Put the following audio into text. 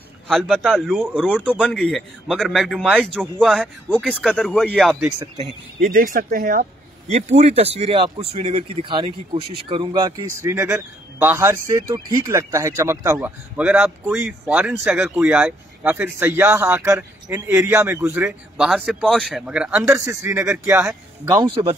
अलबत्ता रोड तो बन गई है, मगर मैकडमाइज जो हुआ है वो किस कदर हुआ ये आप देख सकते हैं। ये देख सकते हैं आप, ये पूरी तस्वीरें आपको श्रीनगर की दिखाने की कोशिश करूंगा कि श्रीनगर बाहर से तो ठीक लगता है चमकता हुआ, मगर आप कोई फॉरेन से अगर कोई आए या फिर सयाह आकर इन एरिया में गुजरे, बाहर से पौश है मगर अंदर से श्रीनगर क्या है, गांव से।